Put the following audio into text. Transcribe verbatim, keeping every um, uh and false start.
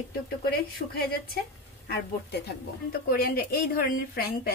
একটু একটু করে শুকায় যাচ্ছে আর বটতে থাকবো। তো কোরিয়ানরা এই ধরনের ফ্রাইং প্যান।